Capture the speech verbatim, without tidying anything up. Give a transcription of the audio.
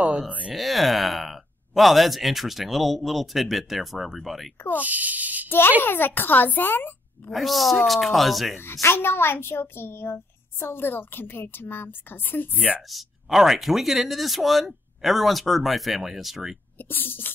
Oh, yeah. Wow, that's interesting. Little little tidbit there for everybody. Cool. Dad has a cousin? I have six cousins. I know, I'm joking. You have so little compared to Mom's cousins. Yes. All right, can we get into this one? Everyone's heard my family history.